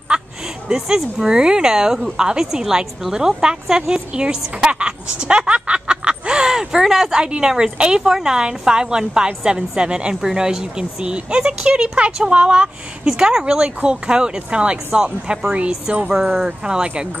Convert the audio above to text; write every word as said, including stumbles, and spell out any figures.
This is Bruno, who obviously likes the little backs of his ears scratched. Bruno's I D number is A four nine five one five seven seven, and Bruno, as you can see, is a cutie pie chihuahua. He's got a really cool coat. It's kinda like salt and peppery silver, kinda like a